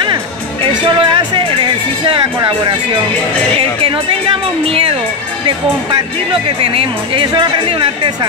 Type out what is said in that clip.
Eso lo hace el ejercicio de la colaboración. El que no tengamos miedo de compartir lo que tenemos. Y eso lo aprendí de una artesana.